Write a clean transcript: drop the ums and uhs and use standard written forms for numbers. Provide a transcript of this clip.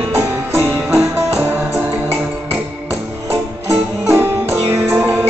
Từ khi vắng em như.